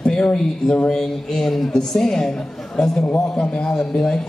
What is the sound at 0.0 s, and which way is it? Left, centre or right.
A man's voice, centre.